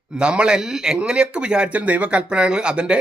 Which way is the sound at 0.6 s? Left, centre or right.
Centre.